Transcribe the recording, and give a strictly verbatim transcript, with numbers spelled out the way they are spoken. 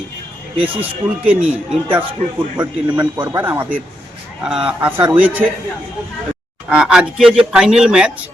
বেশি স্কুলকে নিয়ে inter school football tournament করবার আমাদের আহ, আশা রয়েছে। আ- আজকে যে ফাইনাল ম্যাচ।